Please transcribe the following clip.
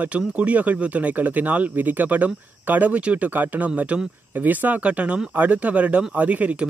மற்றும் குடியகழ்வு திணைக்களத்தினால் விதிக்கப்படும் கடவுச்சீட்டு கட்டணம் மற்றும் விசா கட்டணம் அடுத்த வருடம் அதிகரிக்கும்.